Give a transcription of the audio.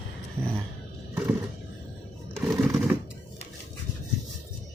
হ্যাঁ।